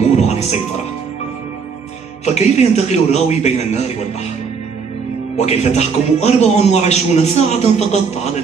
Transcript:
عن السيطرة. فكيف ينتقل الراوي بين النار والبحر؟ وكيف تحكم 24 ساعة فقط على